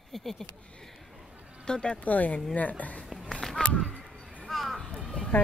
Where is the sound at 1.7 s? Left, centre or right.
Left.